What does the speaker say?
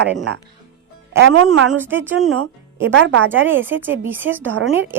পারেন না, এমন মানুষদের জন্য এবার বাজারে এসেছে বিশেষ ধরনের।